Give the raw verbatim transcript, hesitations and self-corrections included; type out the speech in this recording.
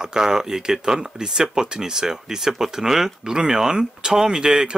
아까 얘기했던 리셋 버튼이 있어요. 리셋 버튼을 누르면 처음 이제.